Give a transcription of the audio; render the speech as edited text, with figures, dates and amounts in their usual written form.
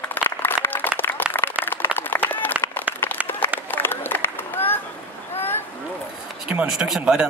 Ich gehe mal ein Stückchen weiter.